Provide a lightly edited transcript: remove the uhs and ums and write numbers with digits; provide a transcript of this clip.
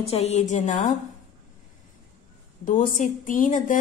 चाहिए जनाब 2 से 3 अदद।